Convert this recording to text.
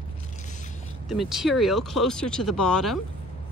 The material closer to the bottom.